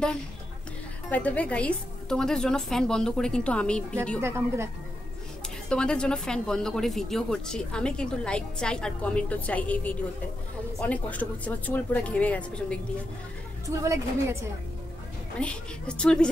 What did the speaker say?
By the way guys, তোমাদের জন্য fan বন্ধ করে কিন্তু আমি ভিডিও দেখ, আমাকে দেখ। তোমাদের জন্য ফ্যান বন্ধ করে ভিডিও করছি আমি, কিন্তু লাইক চাই আর কমেন্টও চাই এই ভিডিওতে। অনেক কষ্ট করছি, আমার চুল পুরো ঘেমে গেছে পেছন দিক দিয়ে। চুল বলে ঘেমে গেছে। মানে চুল ভিজে।